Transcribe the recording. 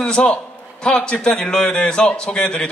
순서 타악 집단 일러에 대해서 소개해드리도록.